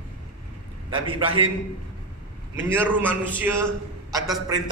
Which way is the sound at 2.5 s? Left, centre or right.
Centre.